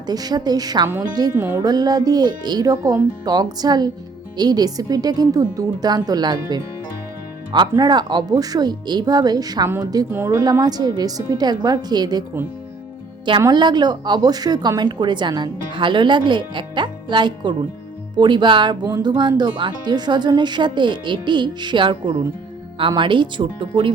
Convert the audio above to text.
ভাতের সাথে সামুদ্রিক মৌরলা দিয়ে এই রকম টক ঝাল এই রেসিপিটা কিন্তু দুর্দান্ত লাগবে। আপনারা অবশ্যই এইভাবে সামুদ্রিক মৌরলা মাছের রেসিপিটা একবার খেয়ে দেখুন। কেমন লাগলো অবশ্যই কমেন্ট করে জানান। ভালো লাগলে একটা লাইক করুন। পরিবার, বন্ধুবান্ধব, আত্মীয় স্বজনের সাথে এটি শেয়ার করুন। আমার এই ছোট্ট পরিবার।